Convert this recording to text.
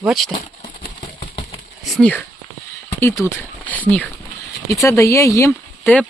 Бачите? Сніг. І тут сніг. І це дає їм тепло.